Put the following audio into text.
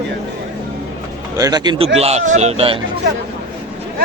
এটা কিন্তু গ্লাস, এটা।